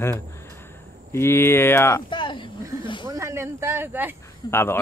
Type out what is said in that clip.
Yeah. Una lentada. ¿A dónde?